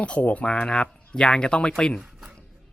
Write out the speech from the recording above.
โผล่ออกมานะครับ ยางจะต้องไม่ปิ้น